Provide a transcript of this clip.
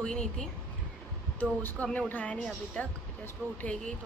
सोई नहीं थी तो उसको हमने उठाया नहीं अभी तक। जस्ट वो उठेगी तो।